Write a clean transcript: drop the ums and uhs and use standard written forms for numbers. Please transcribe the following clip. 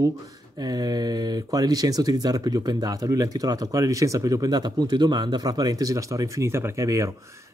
Quale licenza utilizzare per gli open data. Lui l'ha intitolato "Quale licenza per gli open data punto di domanda, fra parentesi la storia infinita", perché è vero.